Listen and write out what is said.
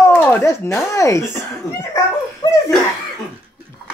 Oh, that's nice. What is that?